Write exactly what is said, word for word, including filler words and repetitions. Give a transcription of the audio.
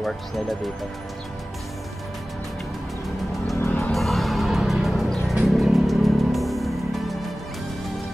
Works nila dito.